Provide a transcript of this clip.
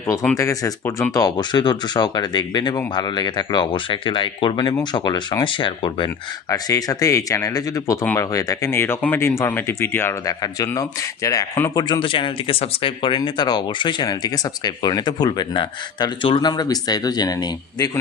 প্রথম থেকে শেষ পর্যন্ত অবশ্যই ধৈর্য সহকারে দেখবেন এবং ভালো লেগে থাকলে অবশ্যই একটি লাইক করবেন এবং সকলের সঙ্গে শেয়ার করবেন। আর সেই সাথে এই চ্যানেলে যদি প্রথমবার হয়ে থাকেন, এই রকমের ইনফরমেটিভ ভিডিও আরও দেখার জন্য যারা এখনও পর্যন্ত চ্যানেলটিকে সাবস্ক্রাইব করেননি, তারা অবশ্যই চ্যানেলটিকে সাবস্ক্রাইব করে নিতে ভুলবেন না। তাহলে চলুন আমরা বিস্তারিত জেনে নিই। দেখুন।